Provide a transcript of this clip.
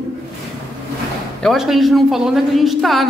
Eu acho que a gente não falou onde é que a gente tá,